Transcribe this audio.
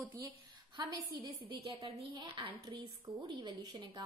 होती है। हमें सीधे सीधे क्या करनी है, एंट्रीज को रिवैल्यूएशन अकाउंट।